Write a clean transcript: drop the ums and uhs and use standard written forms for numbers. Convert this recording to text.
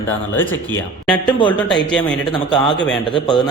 എന്താണെന്നുള്ളത് ചെക്ക് ചെയ്യാം. നട്ടും ബോൾട്ടും ടൈറ്റ് ചെയ്യാൻ വേണ്ടിയിട്ട് നമുക്ക് ആകെ വേണ്ടത് 14.